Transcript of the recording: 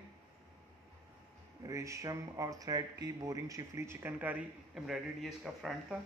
रेशम और थ्रेड की बोरिंग शिफली चिकनकारी एम्ब्रॉयडर्ड, ये इसका फ्रंट था।